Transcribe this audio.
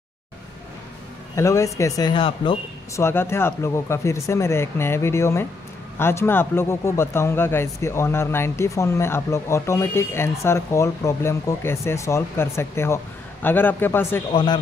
Hello guys, कैसे हैं आप लोग। स्वागत है आप लोगों का फिर से मेरे एक नए वीडियो में। आज मैं आप लोगों को बताऊंगा गाइस कि ऑनर 90 फ़ोन में आप लोग automatic answer call problem को कैसे सॉल्व कर सकते हो। अगर आपके पास एक ऑनर